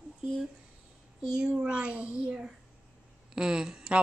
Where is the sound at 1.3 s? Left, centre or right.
Centre.